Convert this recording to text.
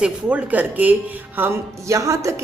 Fold करके हम यहाँ तक।